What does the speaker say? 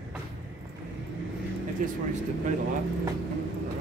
If this where I used to pay the light.